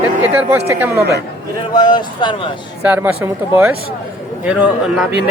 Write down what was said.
এটার বয়সটা কেমন হবে? এটার বয়স 4 মাস। 4 মাসের মতো বয়স। এরও নাভি।